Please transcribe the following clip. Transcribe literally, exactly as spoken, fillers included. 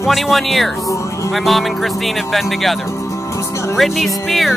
twenty-one years my mom and Christine have been together. Britney Spears.